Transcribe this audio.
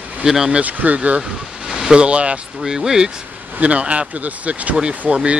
You know, Miss Kruger for the last 3 weeks, you know, after the 6/24 meeting.